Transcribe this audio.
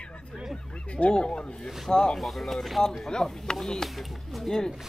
5, 4, 3, 2, 1.